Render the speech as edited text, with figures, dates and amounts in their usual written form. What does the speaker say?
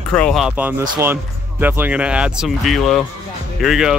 Crow hop on this one. Definitely gonna add some velo. Here he goes.